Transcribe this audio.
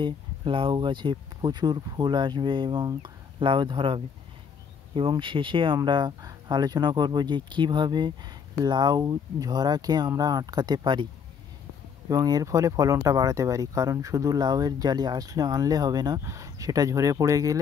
লাউ গাছে প্রচুর ফুল আসবে এবং লাউ ধরাবে। এবং শেষে আমরা আলোচনা করব যে কিভাবে লাউ ঝরাকে আমরা আটকাতে পারি এবং এর ফলে ফলনটা বাড়াতে পারি। কারণ শুধু লাউয়ের জালি আনলে হবে না, সেটা ঝরে পড়ে গেলে।